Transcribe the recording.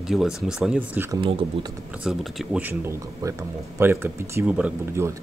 Делать смысла нет, слишком много будет, этот процесс будет идти очень долго. Поэтому порядка 5 выборок буду делать.